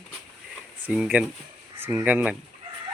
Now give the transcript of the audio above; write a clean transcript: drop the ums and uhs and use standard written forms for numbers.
സിംഗണ്ണൻ.